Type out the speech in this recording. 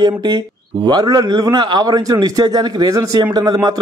ఏమిటి, వారిలో నిలువున ఆవరించిన నిస్తేజానికి రీజన్స్ ఏమిటన్నది మాత్రం.